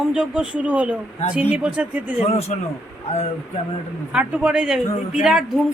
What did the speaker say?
হোমযজ্ঞ শুরু হলো, সিন্নি প্রসাদ খেতে যাবে। শোনো শোনো, আর ক্যামেরাটা আটটু পরে যাবে, বিরাট ধুম।